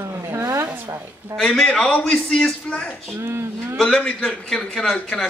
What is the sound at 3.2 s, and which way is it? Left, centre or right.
Speech, right.